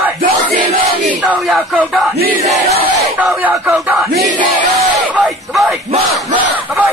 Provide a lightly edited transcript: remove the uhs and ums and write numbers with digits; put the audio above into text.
ဒေါ်စင်တို့မည် တောင်ရခုတ်တာညီစေတော့ တောင်ရခုတ်တာညီစေတော့ ဘိုက်ဘိုက်မမဘိုက်။